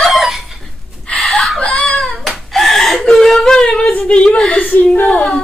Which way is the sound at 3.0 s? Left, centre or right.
Centre.